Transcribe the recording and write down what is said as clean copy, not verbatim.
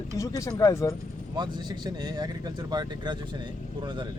Education काय sir? माझं जे शिक्षण आहे, agriculture biotech graduation आहे, पूर्ण झालेलं.